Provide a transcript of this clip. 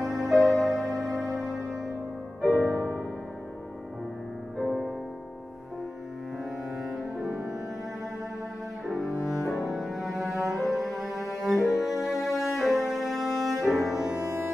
(no speech)